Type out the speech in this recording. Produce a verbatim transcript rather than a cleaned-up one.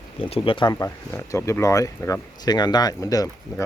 เปลี่ยนชุด vacuum ไปนะจบเรียบร้อยนะครับใช้งานได้เหมือนเดิมนะครับ